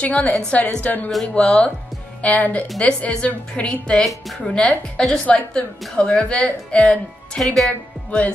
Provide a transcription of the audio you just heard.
On the inside is done really well, and this is a pretty thick crew neck. I just like the color of it, and Tediber was